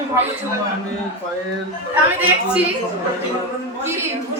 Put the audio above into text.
আমি দেখছি কি।